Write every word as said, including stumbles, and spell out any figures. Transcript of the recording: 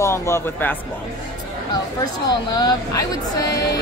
Fall in love with basketball? Oh, first of all in love, I would say.